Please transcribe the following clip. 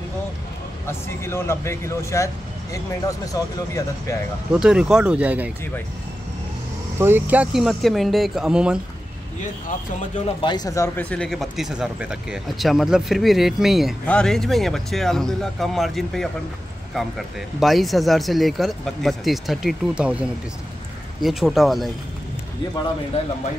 उनको 80 kilo, 90 kilo, शायद एक मेंढा उसमें 100 किलो भी अदद पे आएगा। तो रिकॉर्ड हो जाएगा एक। जी भाई। तो ये क्या कीमत के मेंढे एक अमूमन? ये आप समझ जाओ ना, 22,000 रुपये से लेके 32,000 रुपये तक के है। अच्छा, मतलब फिर भी रेट में ही है। हाँ, रेंज में ही है बच्चे, अल्हम्दुलिल्लाह कम मार्जिन पे ही अपन काम करते हैं। 22,000 से लेकर 32,000, 32,000 रुपीज़। ये छोटा वाला है। ये बड़ा मेंढा है, लंबाई।